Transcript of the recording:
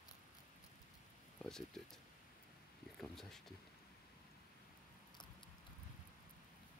What's it did? Here comes a.